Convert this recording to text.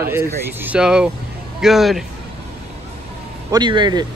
That is so good. What do you rate it?